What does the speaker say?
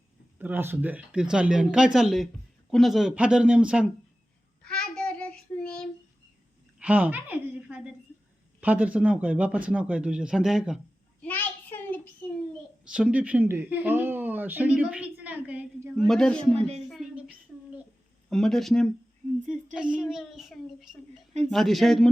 तर असू दे, ते चालले. आणि काय चाललंय? कुणाचं फादर नेम सांग. Father's name. हां. काय नाही तुझ्या फादरचं? फादरचं नाव काय, बापाचं नाव काय तुझ्या? संध्या आहे का? नाही, संदीप शिंदे. संदीप शिंदे. ओ संदीप. मम्मीचं नाव काय तुझ्या? Mother's name. Sandeep Shinde. Mother's name? Sister name? Ashwini Sandeep Shinde. आधी शाळेत.